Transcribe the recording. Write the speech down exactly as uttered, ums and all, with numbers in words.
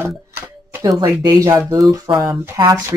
Feels like deja vu from past